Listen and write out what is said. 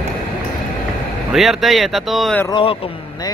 River Telles está todo de rojo con negro.